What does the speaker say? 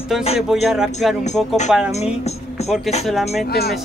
Entonces voy a rapear un poco para mí, porque solamente me